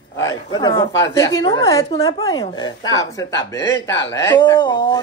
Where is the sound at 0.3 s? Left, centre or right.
Centre.